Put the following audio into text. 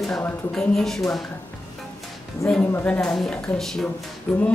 Wato ganyen shuwaka. Zan yi magana ne akan shi yau domin.